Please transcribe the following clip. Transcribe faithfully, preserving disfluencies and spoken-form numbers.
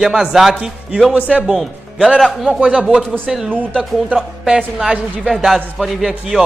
Yamazaki e vamos ver se é bom. Galera, uma coisa boa é que você luta contra personagens de verdade. Vocês podem ver aqui, ó.